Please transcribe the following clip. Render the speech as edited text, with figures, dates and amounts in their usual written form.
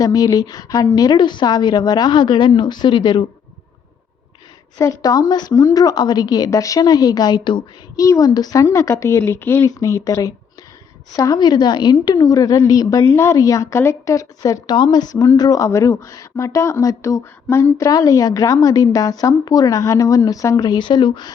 ಮೇಲೆ 12,000 ವರಾಹಗಳನ್ನು ಸುರಿದರು. Sir Thomas Munro ಅವರಿಗೆ ದರ್ಶನ ಹೇಗಾಯಿತು? ಈ ಒಂದು ಸಣ್ಣ ಕಥೆಯಲ್ಲಿ ಕೇಳಿ ಸ್ನೇಹಿತರೆ. 1800ರಲ್ಲಿ ಬಳ್ಳಾರಿಯ ಕಲೆಕ್ಟರ್ ಸರ್ ಥಾಮಸ್ ಮುನ್ರೋ ಅವರು ಮಠ ಮತ್ತು ಮಂತ್ರಾಲಯ ಗ್ರಾಮದಿಂದ ಸಂಪೂರ್ಣ ಹಣವನ್ನು ಸಂಗ್ರಹಿಸಲು.